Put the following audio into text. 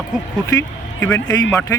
খুব খুশি। ইভেন এই মাঠে।